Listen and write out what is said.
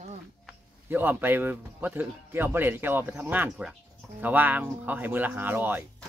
เจ๊อ้อมไปบ่ถึง เจ๊อ้อมบ่เล่น เจ๊อ้อมไปทำงานพุ้นล่ะ สว่าง เขาให้มื้อละ 500